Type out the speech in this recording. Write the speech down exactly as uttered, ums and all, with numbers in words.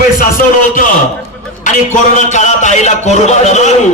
सासवलं होतं आणि कोरोना काळात आईला कोरोना झाला.